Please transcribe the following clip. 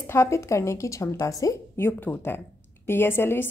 स्थापित करने की क्षमता से युक्त होता है। PSLV।